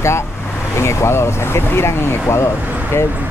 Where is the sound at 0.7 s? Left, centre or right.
Left.